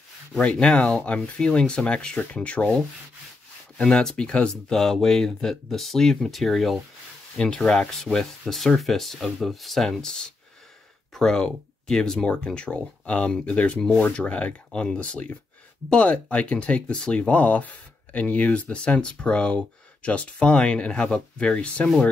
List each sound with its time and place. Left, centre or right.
0.4 s speech: centre
3.7 s speech: centre
7.3 s speech: centre
7.9 s speech: centre